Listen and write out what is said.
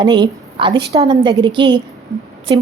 అని అధిష్టానం దగ్గరికి.